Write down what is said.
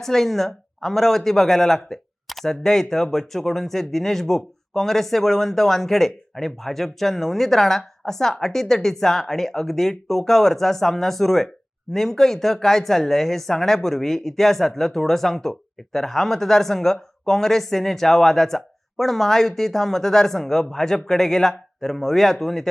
लाईननं अमरावती बघायला लागते. सध्या इथं बच्चू कडूंचे दिनेश बुब, काँग्रेसचे बळवंत वानखेडे आणि भाजपच्या नवनीत राणा असा अटीतटीचा आणि अगदी टोकावरचा सामना सुरू आहे. नेमकं इथं काय चाललंय हे सांगण्यापूर्वी इतिहासातलं थोडं सांगतो. एकतर हा मतदारसंघ काँग्रेस सेनेच्या वादाचा, पण महायुतीत हा मतदारसंघ भाजपकडे गेला तर मविआतून इथे.